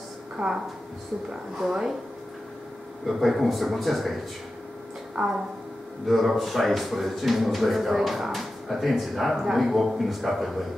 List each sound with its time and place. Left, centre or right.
0.4 s a woman's voice: right
1.3 s speech: centre
3.1 s speech: centre